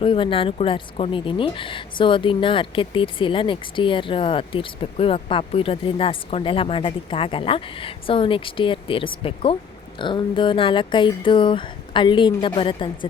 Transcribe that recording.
ಇವಾಗ ನಾನು ಕೂಡ ಹರ್ಸ್ಕೊಂಡಿದ್ದೀನಿ. ಸೊ ಅದು ಇನ್ನೂ ಹರಕೆ ತೀರಿಸಿಲ್ಲ, ನೆಕ್ಸ್ಟ್ ಇಯರ್ ತೀರಿಸ್ಬೇಕು. ಇವಾಗ ಪಾಪು ಇರೋದ್ರಿಂದ ಹರ್ಸ್ಕೊಂಡೆಲ್ಲ ಮಾಡೋದಕ್ಕಾಗಲ್ಲ. So next year ತೀರಿಸ್ಬೇಕು. ಒಂದು 4-5 ಹಳ್ಳಿಯಿಂದ ಬರುತ್ತೆ ಅನ್ಸುತ್ತೆ.